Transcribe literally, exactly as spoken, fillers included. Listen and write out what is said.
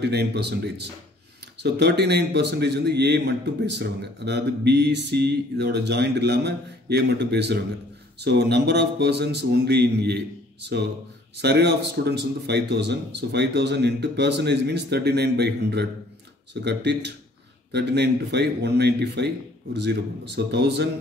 Nine percentage. So thirty nine percentage வந்து ஏ மட்டும் பேசுகிறவங்க, அதாவது பிசி இதோட ஜாயிண்ட் இல்லாமல் ஏ மட்டும் பேசுகிறவங்க. So number of persons only in A. So survey of students வந்து five thousand. So five thousand into percentage means thirty nine by hundred. So cut it, thirty nine to five, one ninety five, ஒரு zero. So thousand.